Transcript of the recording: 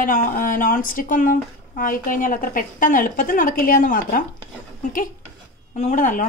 Non സ്റ്റിക്കൊന്നും ആയിക്കഴിഞ്ഞാൽ അത്ര പെട്ടെന്ന് എളുപ്പത്തിൽ നടക്കില്ല എന്ന് മാത്രം. ഓക്കെ, ഒന്നും കൂടെ നല്ലോണം.